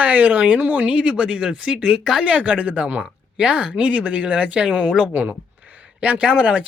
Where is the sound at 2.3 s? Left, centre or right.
Right.